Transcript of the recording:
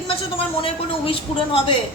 মাসে তোমার মনের কোনো উইশ পূরণ হবে।